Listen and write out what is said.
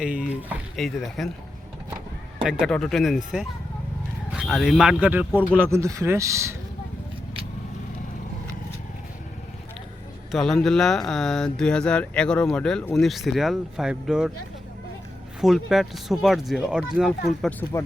এই যে দেখেন, এক গাট অটো টেনে নিছে। আর এই মাঠঘাটের কোরগুলো কিন্তু ফ্রেশ। তো আলহামদুলিল্লাহ 2011 model, 19 serial, 5 door, full pad super GL, original full pad super।